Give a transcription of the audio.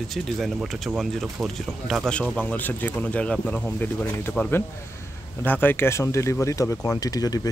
দিচ্ছি। ডিজাইন নম্বরটা হচ্ছে 1040। ঢাকা সহ বাংলাদেশের যে কোনো জায়গায় আপনারা হোম ডেলিভারি নিতে পারবেন। ঢাকায় cash on delivery, তবে কোয়ান্টিটি যদি বেশি।